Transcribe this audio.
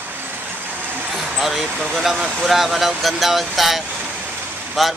और ये प्रॉब्लम में पूरा मतलब गंदा होता है। बार।